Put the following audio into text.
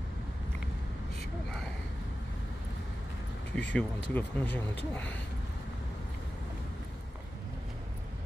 下来，继续往这个方向走。